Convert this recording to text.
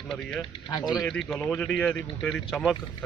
ہے اور ایہدی گلو جیہڑی ہے، ایہدی بوٹے دی چمک۔